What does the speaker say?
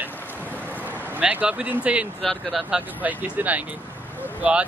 मैं काफ़ी दिन से ये इंतज़ार कर रहा था कि भाई किस दिन आएंगे, तो आज।